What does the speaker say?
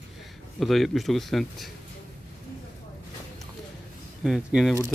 O da 79 cent. Evet, yine burada.